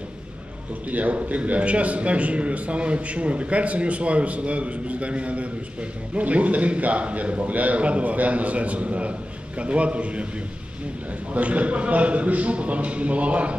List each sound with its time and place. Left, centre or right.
0.8 s a man's voice: right
11.3 s a man's voice: right